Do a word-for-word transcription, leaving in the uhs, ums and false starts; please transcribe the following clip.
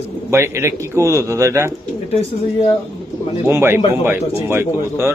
ভাই, এটা কি কবুতর দাদা এটা? এটা হচ্ছে যে ইয়া মানে বোম্বাই, বোম্বাই, কবুতর, জি, বোম্বাই কবুতর।